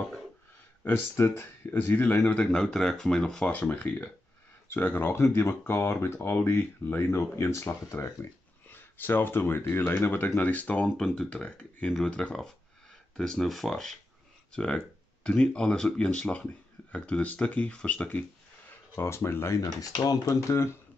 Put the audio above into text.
Is hierdie lyne wat ek nou trek vir my nog vars in my geheue. So ek raak nie de mekaar met al die lyne op een slag getrek nie. Selfde met hierdie lyne wat ek na die staanpunt toe trek en loodreg af. Dit is nou vars. So ek doen nie alles op een slag nie. Ek doen dit stukkie vir stukkie. Daar is my lyn na die staanpunt toe.